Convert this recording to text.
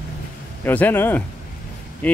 요새는 이